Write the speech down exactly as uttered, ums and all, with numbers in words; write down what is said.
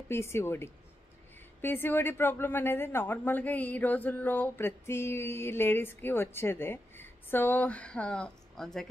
PCOD PCOD problem అనేది నార్మల్గా ఈ రోజుల్లో ప్రతి లేడీస్కి వచ్చేదే. So one second.